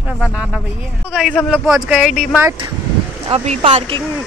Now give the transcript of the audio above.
मैं बनाना भैया। तो गाइस हम लोग पहुंच गए डीमार्ट। अभी पार्किंग।